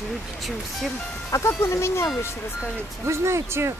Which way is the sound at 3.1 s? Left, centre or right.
Right.